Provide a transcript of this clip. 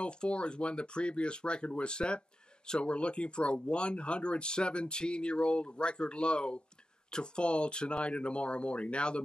104 is when the previous record was set. So we're looking for a 117-year-old record low to fall tonight and tomorrow morning. Now the